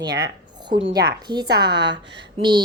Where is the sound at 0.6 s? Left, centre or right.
Centre.